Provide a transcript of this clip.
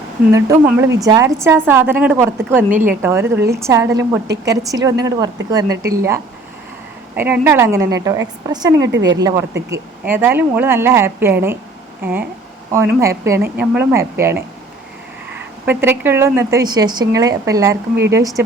എന്നിട്ടും നമ്മൾ വിചാരിച്ച ആ സാധനം ഇങ്ങോട്ട് പുറത്തേക്ക് വന്നില്ല കേട്ടോ. ഒരു തുള്ളിച്ചാടലും പൊട്ടിക്കരച്ചിലും ഒന്നും ഇങ്ങോട്ട് പുറത്തേക്ക് വന്നിട്ടില്ല. രണ്ടാളും അങ്ങനെ തന്നെ കേട്ടോ. എക്സ്പ്രഷൻ ഇങ്ങോട്ട് വരില്ല പുറത്തേക്ക്. ഏതായാലും മോള് നല്ല ഹാപ്പിയാണ്, ഓനും ഹാപ്പിയാണ്, നമ്മളും ഹാപ്പിയാണ്. അപ്പോൾ ഇത്രയൊക്കെയുള്ളൂ ഇന്നത്തെ വിശേഷങ്ങൾ. അപ്പോൾ എല്ലാവർക്കും വീഡിയോ.